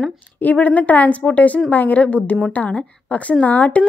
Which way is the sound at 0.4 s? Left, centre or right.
Left.